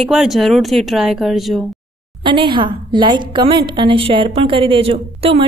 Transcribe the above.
એકવાર જરૂરથી ટ્રાય કરજો. અને હા, લાઈક, કમેન્ટ અને શેર પણ કરી દેજો. તો.